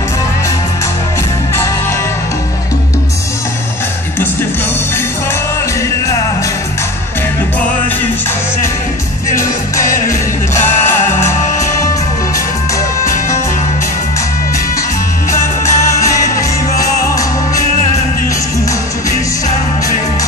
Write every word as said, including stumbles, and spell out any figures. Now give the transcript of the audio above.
It must have grown before love. The boys used to say they look better in the dark. But now they believe all they learned in school to be something.